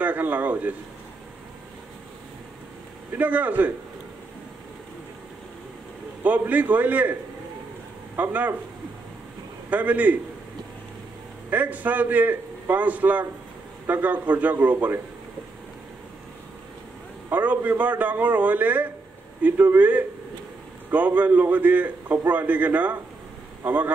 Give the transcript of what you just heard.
Tai khan laga hoi jaise. Enaka ase. Public hoile apnar family ek saal te 5 lakh taka khorcha kuribo pare. Aro bimar dangor hoile etu bi government logote khobor ani kena ama khan.